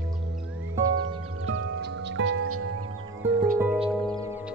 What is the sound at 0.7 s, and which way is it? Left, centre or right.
Music, right.